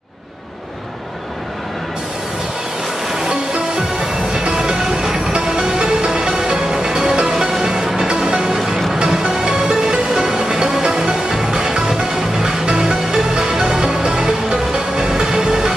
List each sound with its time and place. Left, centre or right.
3.2 s music: centre
8.5 s music: centre